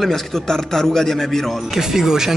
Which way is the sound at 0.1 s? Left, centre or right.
Centre.